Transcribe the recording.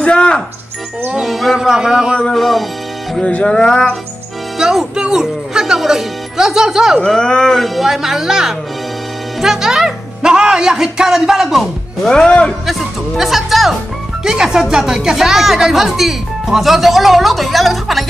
যা। পাকড়া করে পেলাম। বেচাৰা। তই উঠ, তই উঠ। হাত ডাঙৰ আহি। যা, যা, যা। ঐ মাল্লা। উঠা। নহয়, ইয়াক শিক্ষা এটা দিবা লাগব। কেছত যাও, কেছত যাও। কি কেছত যা তই? কেছত যা, কি ডাইভোৰ্চ দি। যা, যা, ওলো, ওলো, তই ইয়াৰ লগত থাকবা নালাগে।